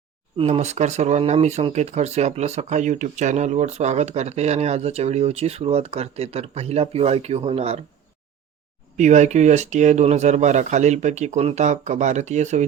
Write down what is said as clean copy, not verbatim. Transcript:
नमस्कार सर्वांना, मी संकेत खडसे आपलं सखा यूट्यूब चॅनलवर स्वागत करते आणि आजच्या व्हिडिओची सुरुवात करते. तर पहिला PYQ होणार PYQ STI 2012. खालीलपैकी कोणता हक्क भारतीय संविधान